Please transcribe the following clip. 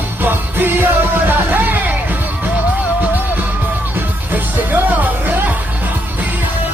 뻥 뛰어라. Hey! Señor.